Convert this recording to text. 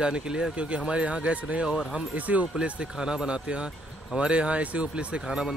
जाने के लिए, क्योंकि हमारे यहाँ गैस नहीं है और हम इसी उपले से खाना बनाते हैं। हमारे यहाँ इसी उपले से खाना।